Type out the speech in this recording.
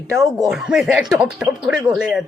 এটাও গরমে দেখ টপ টপ করে গলে যাচ্ছে।